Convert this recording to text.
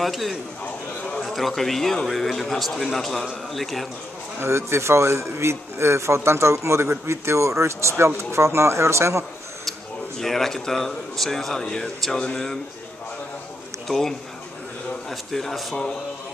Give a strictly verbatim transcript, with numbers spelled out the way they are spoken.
Velli. Þetta er okkar vígi og við viljum helst vinna alla leiki hérna. Þið fáið vít, fá dæmt á móti ykkur víti og rautt spjald, hvað þarna hefur að segja um það? Ég hef ekkert að segja um það. Ég tjáði mig um dóm eftir F H.